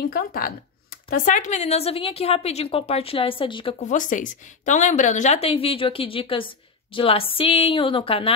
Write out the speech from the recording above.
Encantada. Tá certo, meninas? Eu vim aqui rapidinho compartilhar essa dica com vocês. Então, lembrando, já tem vídeo aqui, dicas de lacinho no canal.